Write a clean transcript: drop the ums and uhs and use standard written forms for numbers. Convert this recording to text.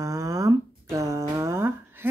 का।